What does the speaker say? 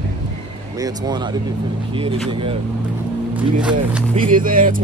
Me and Twan out there bitch finna kill this nigga ass. Beat his ass. Beat his ass.